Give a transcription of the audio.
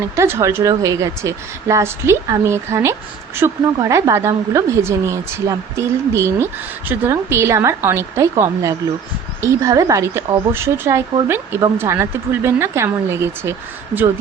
অনেকটা ঝরঝরে হয়ে গেছে। লাস্টলি আমি এখানে শুকনো কড়ায় বাদামগুলো ভেজে নিয়েছিলাম, তেল দিইনি, সুতরাং তেল আমার অনেকটাই কম লাগলো। এইভাবে বাড়িতে অবশ্যই ট্রাই করবেন এবং জানাতে ভুলবেন না কেমন লেগেছে। যদি